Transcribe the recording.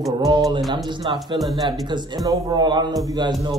Overall, and I'm just not feeling that because in overall, I don't know if you guys know.